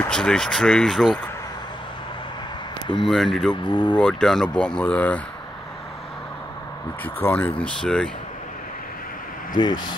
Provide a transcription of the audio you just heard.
To these trees, look. And we ended up right down the bottom of there, which you can't even see. This.